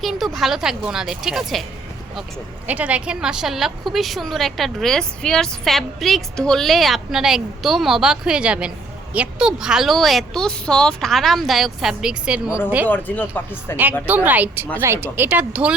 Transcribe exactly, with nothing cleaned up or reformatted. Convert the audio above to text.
কিন্তু ভালো থাকবে ওনাদের, ঠিক আছে? ওকে, এটা দেখেন, মাশাআল্লাহ, খুবই সুন্দর একটা dress. Viewers, fabrics ধরলে আপনারা একদম অবাক হয়ে যাবেন, এত ভালো, এত সফট, আরামদায়ক ফ্যাব্রিক্সের মধ্যে। অরিজিনাল পাকিস্তানি। একদম রাইট রাইট এটা ধরলে।